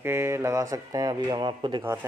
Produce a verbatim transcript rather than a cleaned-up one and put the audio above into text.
के लगा सकते हैं। अभी हम आपको दिखाते हैं।